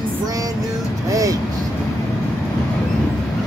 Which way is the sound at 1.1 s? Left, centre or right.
Right.